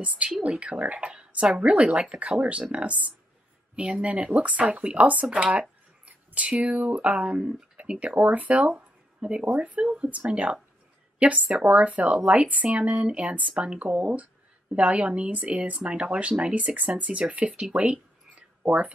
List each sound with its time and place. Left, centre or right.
0.0 s speech: right
6.3 s speech: right
10.2 s speech: right
18.6 s speech: right